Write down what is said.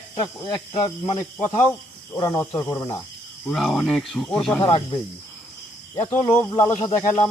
একটা মানে কথাও ওরা নড়চড় করবে না। ওরা অনেক ওর কথা রাখবেই। এত লোভ লালসা দেখালাম।